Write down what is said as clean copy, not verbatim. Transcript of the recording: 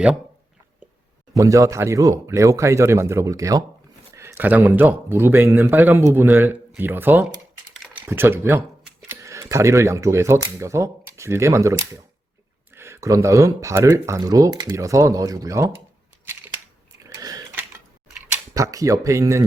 먼저 다리로 레오카이저를 만들어 볼게요. 가장 먼저 무릎에 있는 빨간 부분을 밀어서 붙여주고요. 다리를 양쪽에서 당겨서 길게 만들어주세요. 그런 다음 발을 안으로 밀어서 넣어주고요. 바퀴 옆에 있는